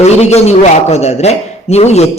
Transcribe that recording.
ಪೈರಿಗೆ ನೀವು ಹಾಕೋದಾದ್ರೆ ನೀವು.